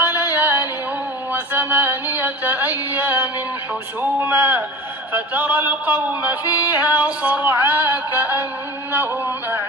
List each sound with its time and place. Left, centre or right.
0.0 s music: left
0.3 s music: right
4.2 s speech: right
5.1 s female singing: right
6.6 s female singing: left
6.9 s female singing: right
8.9 s speech: right